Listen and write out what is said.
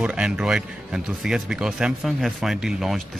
Android enthusiasts, because Samsung has finally launched the